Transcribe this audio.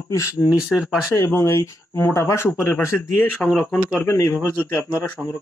Piece নিচের পাশে এবং এই মোটা পাশ উপরের পাশে দিয়ে সংরক্ষণ করবেন। এইভাবে যদি আপনারা সংরক্ষণ